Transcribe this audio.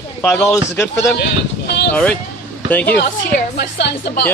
$5 is good for them? Yeah, that's fine. All right. Thank you. Boss here. My son's the boss.